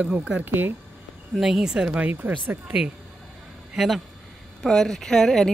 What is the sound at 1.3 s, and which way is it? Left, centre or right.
Speech, centre.